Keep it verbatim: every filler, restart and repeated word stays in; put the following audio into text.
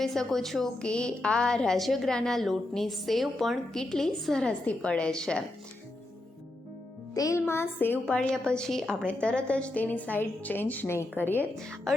જોઈ શકો છો કે આ રાજગરાના લોટની સેવ પણ કેટલી સરસથી પડે છે. તેલમાં સેવ પાડ્યા પછી આપણે તરત જ તેની સાઈડ ચેન્જ નહીં કરીએ.